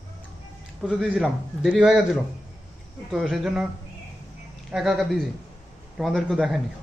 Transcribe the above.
পুজো দিয়েছিলাম, দেরি হয়ে গেছিলো, তো সেই জন্য একা একা দিয়েছি, তোমাদেরকেও দেখাইনি।